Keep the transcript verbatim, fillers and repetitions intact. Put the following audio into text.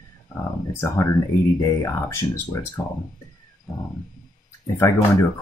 Um, it's a hundred eighty day option is what it's called. Um, if I go into a